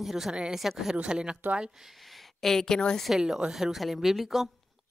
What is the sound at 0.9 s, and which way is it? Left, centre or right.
Speech, right.